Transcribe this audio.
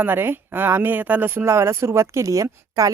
जाणार आहे. आम्ही आता लसूण लावायला सुरुवात केली आहे काल.